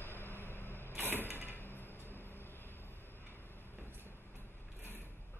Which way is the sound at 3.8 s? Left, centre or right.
Right.